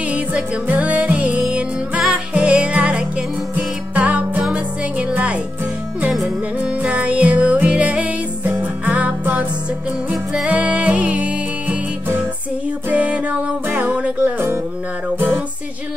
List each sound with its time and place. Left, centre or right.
0.1 s music: right
13.7 s music: right
13.9 s music: right